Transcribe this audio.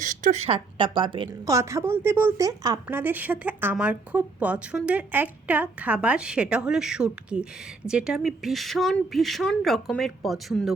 স্বাদটা পাবেন। কথা বলতে বলতে আপনাদের সাথে আমার খুব পছন্দের একটা খাবার, সেটা হলো শুটকি, যেটা আমি ভীষণ ভীষণ রকমের পছন্দ।